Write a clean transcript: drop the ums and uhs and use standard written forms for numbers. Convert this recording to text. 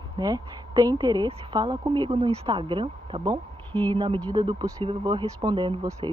Né? Tem interesse, fala comigo no Instagram, tá bom? Que na medida do possível eu vou respondendo vocês.